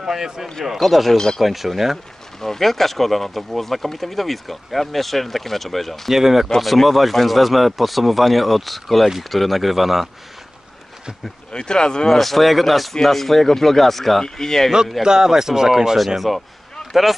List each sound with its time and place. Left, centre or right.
0.1 s speech: centre
0.7 s speech: centre
1.1 s speech: centre
1.4 s speech: centre
2.4 s speech: centre
6.1 s speech: centre
6.6 s speech: centre
11.5 s speech: left
12.1 s speech: centre
14.2 s speech: centre
15.0 s speech: centre
16.2 s speech: centre